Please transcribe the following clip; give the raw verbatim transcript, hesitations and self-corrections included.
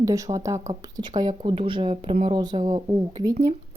Дійшла та капусточка, яку дуже приморозило у квітні.